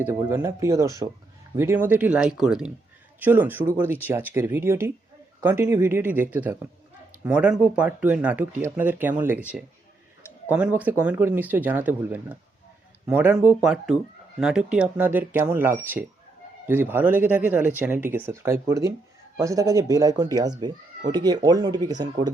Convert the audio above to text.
দিতে ভুলবেন না। প্রিয় দর্শক, ভিডিওর মধ্যে একটি লাইক করে দিন। চলুন শুরু করে দিচ্ছি আজকের ভিডিওটি। কন্টিনিউ ভিডিওটি দেখতে থাকুন। মডার্ন বউ পার্ট 2 এর নাটকটি আপনাদের কেমন লেগেছে কমেন্ট বক্সে কমেন্ট করে নিশ্চয়ই জানাতে ভুলবেন না। মডার্ন বউ পার্ট 2 নাটকটি আপনাদের কেমন লাগছে? যদি ভালো লেগে থাকে তাহলে চ্যানেলটিকে সাবস্ক্রাইব করে দিন। পাশে থাকা যে বেল আইকনটি আসবে ওটিকে অল নোটিফিকেশান করে।